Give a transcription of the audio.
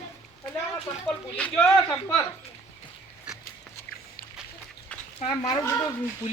અલ્યા, સંપલ ભૂલી ગયો, સંપલ. હા, મારું બધું ભૂલી.